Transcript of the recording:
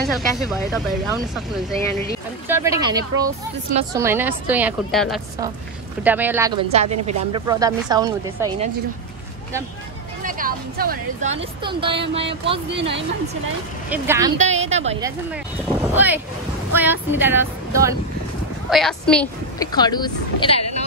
Cafe भयो, तपाईँहरू आउन सक्नुहुन्छ यहाँनिर। हामी चटपटी खाने प्रोसेसमा छौँ होइन। यस्तो यहाँ खुट्टा लाग्छ, खुट्टामा यो लाग्यो भने जाँदैन। फेरि हाम्रो प्रदा मिसाउनु हुँदैछ होइन। जिरो घाम हुन्छ भनेर झन् यस्तो दया माया पस्दैन है मान्छेलाई। ए घाम त यता भइरहेछ नि त। ओए ओए अस्मिता रस डन, ओए अस्मी, ओए खडुस, यता हेर न।